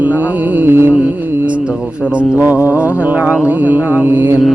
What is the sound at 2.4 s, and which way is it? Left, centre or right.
Mantra, right.